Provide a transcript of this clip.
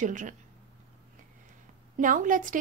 Children. Now let's take